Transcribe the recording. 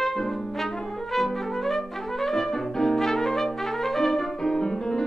(no speech)